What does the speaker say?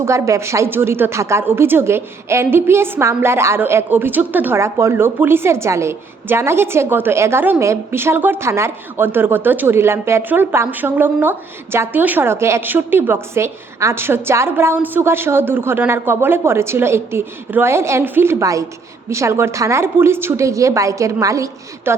Sugar ব্যবসায় জড়িত থাকার অভিযোগে এনডিপিএস মামলার আরও এক অভিযুক্ত ধরা পড়ল পুলিশের জালে। জানা গেছে, গত 11 মে বিশালগড় থানার অন্তর্গত চরিলাম পেট্রোল পাম্প সংলগ্ন জাতীয় সড়কে 61 বক্সে 804 ব্রাউন সুগার সহ দুর্ঘটনার কবলে পড়েছিল একটি royal Enfield bike. Bishalgarh থানার পুলিশ ছুটে গিয়ে বাইকের মালিক।